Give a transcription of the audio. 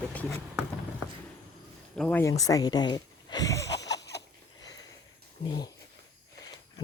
ไปทิ้ง แล้วว่ายังใส่ได้ นี่